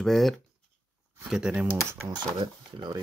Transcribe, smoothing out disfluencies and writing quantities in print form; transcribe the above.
Ver que tenemos, vamos a ver si lo abrimos.